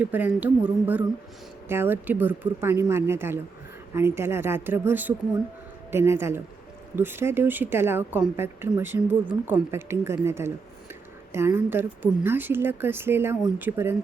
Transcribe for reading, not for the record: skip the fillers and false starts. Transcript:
पर्यंत मुरूम भरून त्यावरती भरपूर पाणी मारण्यात आलं आणि त्याला रात्रभर सुकवून देण्यात आलं. दुसऱ्या दिवशी त्याला कॉम्पॅक्टर मशीन बोलवून कॉम्पॅक्टिंग करण्यात आलं. त्यानंतर पुन्हा शिल्लक असलेला उंचीपर्यंत.